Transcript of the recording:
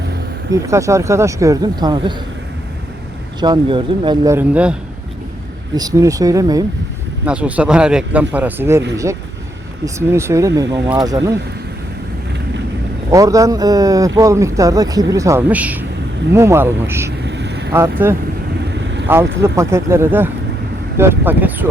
Birkaç arkadaş gördüm, tanıdık. Can gördüm. Ellerinde, ismini söylemeyeyim. Nasıl olsa bana reklam parası vermeyecek. İsmini söylemeyeyim o mağazanın. Oradan bol miktarda kibrit almış. Mum almış. Artı altılı paketlere de 4 paket su.